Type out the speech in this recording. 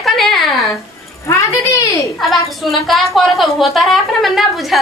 कन्या। हाँ दीदी। अब आप सुन का करत हो तारा अपना में ना बुझा।